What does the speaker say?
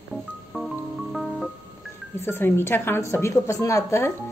इस समय मीठा खाना तो सभी को पसंद आता है।